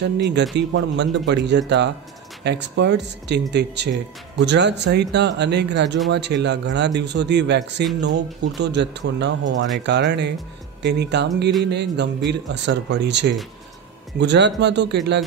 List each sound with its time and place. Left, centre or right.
0.0 s a man's voice: right